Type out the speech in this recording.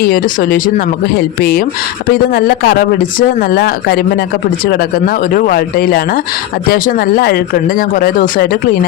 ഈ ഒരു സൊല്യൂഷൻ നമുക്ക് ഹെൽപ്പ് ചെയ്യും. അപ്പോൾ ഇത് നല്ല കറ പിടിച്ച് നല്ല കരിമ്പനൊക്കെ പിടിച്ച് കിടക്കുന്ന ഒരു വാൾട്ടൈലാണ്. അത്യാവശ്യം നല്ല അഴുക്കുണ്ട്. ഞാൻ കുറേ ദിവസമായിട്ട് ക്ലീൻ